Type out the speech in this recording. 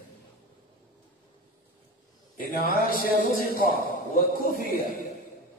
إن عاش رزق وكفي.